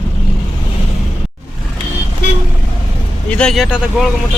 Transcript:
ಇದ ಗೇಟ್ ಅದ ಗೋಳಗುಮ್ಮಟ.